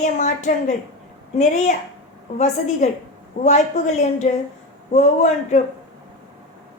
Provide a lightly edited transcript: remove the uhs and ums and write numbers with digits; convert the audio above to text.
மாற்றங்கள், நிறைய வசதிகள், வாய்ப்புகள் என்று ஒவ்வொன்றும்.